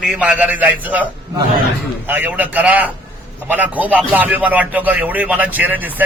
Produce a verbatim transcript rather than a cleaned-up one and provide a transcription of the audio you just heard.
माघारी जायचं हा, एवढं करा. मला खूप आपला अभिमान वाटतो का एवढे मला चेहरे दिसतात.